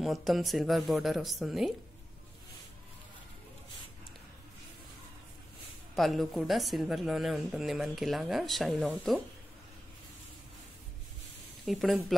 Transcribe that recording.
మొత్తం silver border వస్తుంది. పళ్ళు కూడా సిల్వర్లోనే ఉంటుంది మనకి ఇలాగా షైన్ అవుతూ. ఇప్పుడు